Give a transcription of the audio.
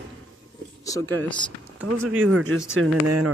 So guys, those of you who are just tuning in or